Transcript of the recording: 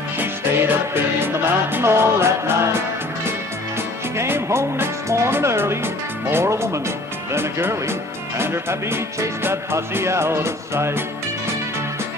She stayed up in the mountain all that night. She came home next morning early, more a woman than a girlie, and her pappy chased that posse out of sight.